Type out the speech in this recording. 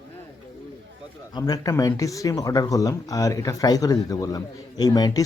আমরা একটা mantis shrimp order করলাম আর এটা ফ্রাই করে দিতে বললাম। এই ম্যান্টিস।